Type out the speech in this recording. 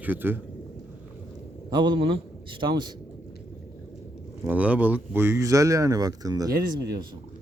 Kötü. Ne yapalım bunu? İştahımız. Vallahi balık boyu güzel yani baktığında. Yeriz mi diyorsun?